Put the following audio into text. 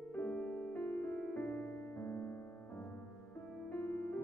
(no speech)